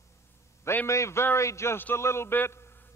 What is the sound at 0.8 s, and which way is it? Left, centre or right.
A man's voice, left.